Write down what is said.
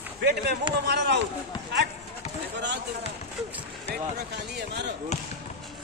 पेट में मुंह में मारो राहुल। देखो राहुल, पेट पूरा खाली है, मारो।